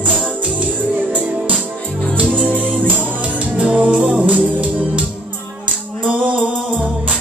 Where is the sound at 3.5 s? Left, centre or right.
Right.